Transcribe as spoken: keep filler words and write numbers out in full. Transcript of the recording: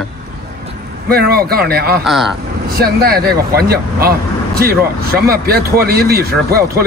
为什么？我告诉你啊，啊，现在这个环境啊，记住什么？别脱离历史，不要脱离。